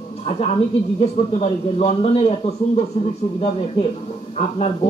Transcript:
আচ্ছা, আমি কি জিজ্ঞেস করতে পারি যে লন্ডনের এত সুন্দর সুযোগ সুবিধা রেখে আপনার